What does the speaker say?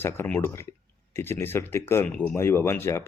साखर मूठ भरली. तिचे निसटते कण गोमाजीबाबांच्या.